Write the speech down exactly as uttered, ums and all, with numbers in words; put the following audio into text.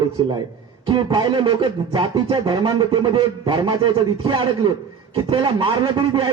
चिल्लाय की पाहिलं, लोक जातीच्या धर्मांधतेमध्ये, धर्माच्या याच्यात इतके अडकलेत की त्याला मारलं तरी ते.